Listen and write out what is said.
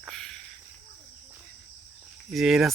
এই যে এই রাস্তা।